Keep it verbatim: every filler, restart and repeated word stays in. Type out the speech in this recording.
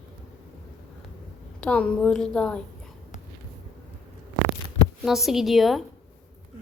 Tamam, böyle daha iyi. Nasıl gidiyor?